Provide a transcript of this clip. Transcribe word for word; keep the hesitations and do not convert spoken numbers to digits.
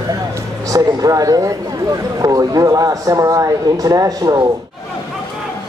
Second try there for U L R Samurai International.